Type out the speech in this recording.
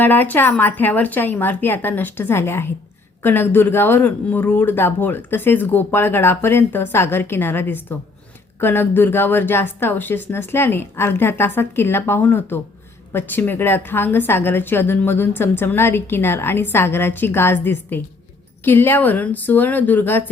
गडाच्या माथ्यावरच्या इमारती आता नष्ट झाल्या आहेत. कनकदुर्गावरून मुरुड, दाभोळ तसेच गोपाळगडापर्यंत सागर किनारा दिसतो. कनकदुर्गावर जास्त अवशेष नसल्याने अर्ध्या तासात किल्ला पाहून होतो. पश्चिमेकडे अथांग सागराची अधूनमधून चमचमणारी किनार आणि सागराची गाज दिसते. किल्ल्यावरून सुवर्णदुर्गाचे.